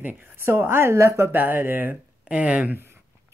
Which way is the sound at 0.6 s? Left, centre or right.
Right.